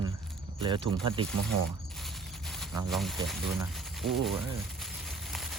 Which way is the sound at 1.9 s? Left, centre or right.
Centre.